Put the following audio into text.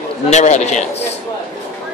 Never had a chance.